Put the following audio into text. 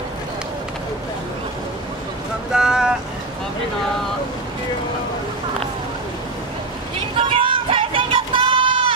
감사합니다. 감사합니다. 임동영 잘생겼다!